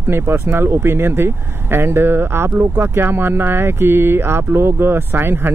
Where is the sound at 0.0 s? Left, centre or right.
Right.